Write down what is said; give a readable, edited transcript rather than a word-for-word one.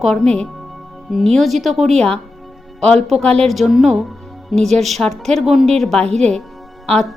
কর্মে নিয়োজিত করিয়া অল্পকালের জন্য নিজের স্বার্থের গণ্ডির বাহিরে।